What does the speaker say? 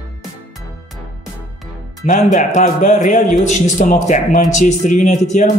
Manba: Pogba Realga o'tishni istamoqda. Manchester United yarim.